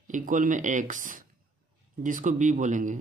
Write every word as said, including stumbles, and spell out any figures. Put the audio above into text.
Equal में x, जिसको B बोलेंगे।